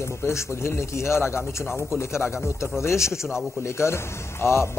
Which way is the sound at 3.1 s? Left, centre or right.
Centre.